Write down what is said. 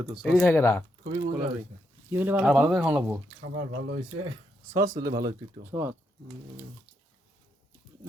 এই খাই কেরা? খুবই মজা হয়েছে। কি হলে ভালো? আর ভালো করে খাওয়া লাগবো। খাবার ভালো হয়েছে। সস হলে ভালো একটু একটু। সস।